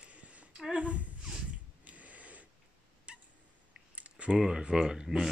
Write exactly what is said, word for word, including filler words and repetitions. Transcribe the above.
Fuj, fuj, ne.